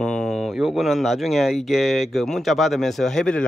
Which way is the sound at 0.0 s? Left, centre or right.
Centre.